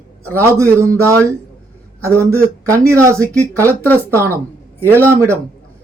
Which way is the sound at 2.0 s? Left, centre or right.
Centre.